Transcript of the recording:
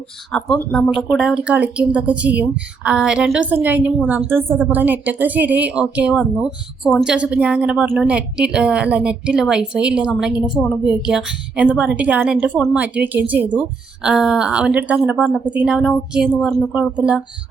അപ്പം നമ്മളുടെ കൂടെ അവർ കളിക്കും, ഇതൊക്കെ ചെയ്യും. 2 ദിവസം കഴിഞ്ഞ് മൂന്നാമത്തെ ദിവസം അതേപോലെ നെറ്റൊക്കെ ശരി ഓക്കെ വന്നു. ഫോൺ ചോദിച്ചപ്പോൾ ഞാൻ അങ്ങനെ പറഞ്ഞു, നെറ്റില്ല, വൈഫൈ ഇല്ല, നമ്മളെങ്ങനെ ഫോൺ ഉപയോഗിക്കുക എന്ന് പറഞ്ഞിട്ട് ഞാൻ എന്റെ ഫോൺ മാറ്റി വെക്കുകയും ചെയ്തു. അവന്റെ അടുത്ത് അങ്ങനെ പറഞ്ഞപ്പോഴത്തേക്കിനും അവൻ ഓക്കെ എന്ന് പറഞ്ഞു, കുഴപ്പമില്ല.